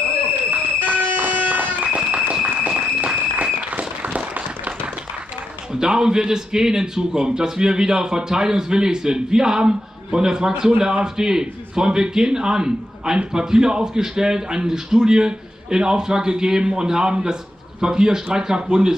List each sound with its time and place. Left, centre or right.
0.5 s run: right
2.0 s applause: right
5.7 s a man's voice: centre